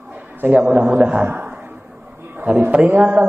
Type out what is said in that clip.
Sehingga mudah-mudahan dari peringatan